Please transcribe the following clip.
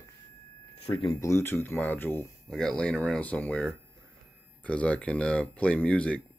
Freaking Bluetooth module I got laying around somewhere because I can play music.